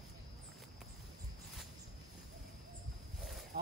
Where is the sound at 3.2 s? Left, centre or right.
Centre.